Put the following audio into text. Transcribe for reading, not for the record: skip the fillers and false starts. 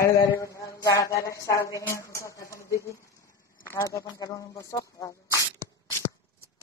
Daré, daré, sarde, kapon digi. Sarde pon kalung bosok.